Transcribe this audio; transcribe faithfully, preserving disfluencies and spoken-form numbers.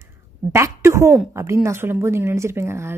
Back to home அப்படின்னு நான் சொல்லும்போது நீங்கள் நினச்சிருப்பீங்க.